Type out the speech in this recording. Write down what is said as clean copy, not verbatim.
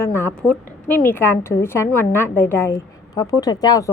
นาพุทธไม่มีการถือชั้นวรรณะใดๆ พระพุทธเจ้าท